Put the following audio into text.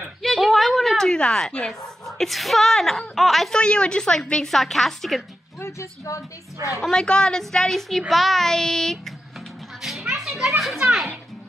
Yeah, Oh, I want to do that. Yes. It's fun. Oh, I thought you were just like being sarcastic. We'll just go this way. Oh my god, it's Daddy's new bike. Go outside.